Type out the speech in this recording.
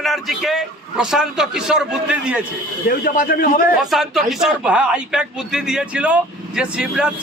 ব্যানার্জিকে প্রশান্ত কিশোর বুদ্ধি দিয়েছে। প্রশান্ত কিশোর, হ্যাঁ, আইপ্যাক বুদ্ধি দিয়েছিল যে শিবরাজ।